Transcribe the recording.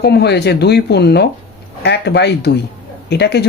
হয়েছে 2.1/2। এটাকে।